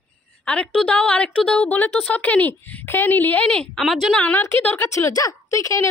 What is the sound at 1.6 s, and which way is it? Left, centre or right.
A woman's voice, left.